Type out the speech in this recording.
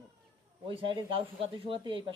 ওই সাইডের গাও শুকাতে শুকাতে এই পাশে।